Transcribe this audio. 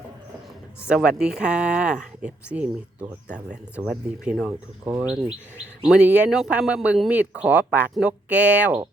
สวัสดีค่ะ FC มีตัวตาแว่นสวัสดีพี่น้องทุกคน มื้อนี้ยายนกพามาเบิ่งมีดขอปากนกแก้ว